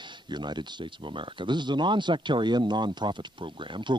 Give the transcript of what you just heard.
United States of America. This is a non-sectarian, non-profit program.